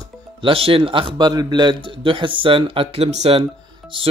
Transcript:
La chaîne Akhbar El Bled de Hassan à Tlemcen.